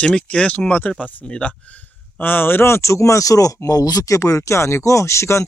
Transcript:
재밌게 손맛을 봤습니다. 이런 조그만 수로 뭐 우습게 보일 게 아니고 시간.